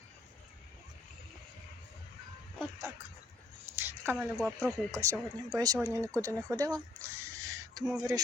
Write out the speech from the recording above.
От так. Така в мене була прогулка сьогодні, бо я сьогодні нікуди не ходила, тому вирішила.